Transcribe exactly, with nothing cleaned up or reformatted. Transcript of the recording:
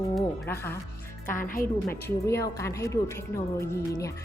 ว์นะคะการให้ดู material การให้ดูเทคโนโลยีเนี่ย